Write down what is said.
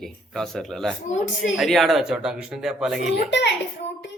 കാസറിലല്ലേ? Fruits. അരി ആടെ വെച്ചോട്ടാ, കൃഷ്ണന്റെ പലകയില്ലേ? ഫ്രൂട്ട് വേണ്ടി, ഫ്രൂട്ട്.